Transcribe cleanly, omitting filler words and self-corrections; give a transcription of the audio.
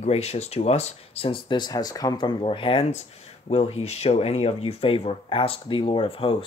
Gracious to us, since this has come from your hands? Will he show any of you favor? Ask the Lord of hosts.